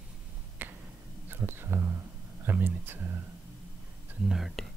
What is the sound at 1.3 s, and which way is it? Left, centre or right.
Whispering, right.